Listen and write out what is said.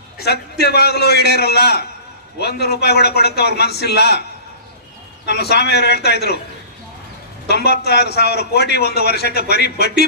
ಸತ್ಯವಾಗಲೂ ಈಡೇರಲ್ಲ. ₹1 ಕೂಡ ಕೊಡಕ್ಕೆ ಅವ್ರ ಮನಸ್ಸಿಲ್ಲ. ನಮ್ಮ ಸ್ವಾಮಿಯವರು ಹೇಳ್ತಾ ಇದ್ರು, 96,000 ಕೋಟಿ ಒಂದು ವರ್ಷಕ್ಕೆ ಬರೀ ಬಡ್ಡಿ.